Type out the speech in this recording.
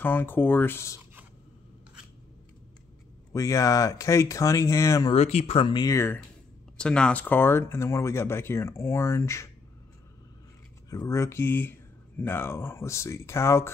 Concourse. We got Cade Cunningham, rookie premier. It's a nice card. And then what do we got back here in orange? The rookie. No. Let's see. Kyle.